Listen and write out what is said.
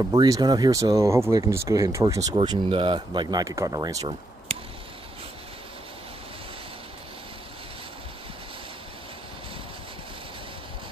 A breeze going up here, so hopefully I can just go ahead and torch and scorch and like not get caught in a rainstorm.